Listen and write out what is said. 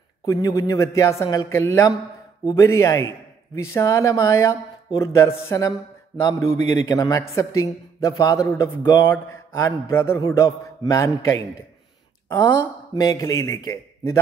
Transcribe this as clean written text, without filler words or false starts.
കുഞ്ഞു കുഞ്ഞു വ്യത്യാസങ്ങൾക്കെല്ലാം ഉപരിയായി വിശാലമായ ഒരു ദർശനം നാം രൂപീകരിക്കണം. Accepting the fatherhood of God and brotherhood of mankind. ആ മേഖലയിലേക്ക്.